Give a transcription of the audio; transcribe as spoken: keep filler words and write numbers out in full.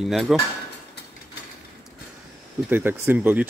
Tutaj tak symbolicznie.